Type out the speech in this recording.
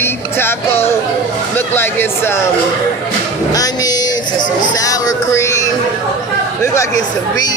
Taco. Look like it's onions and some sour cream. Look like it's some beef.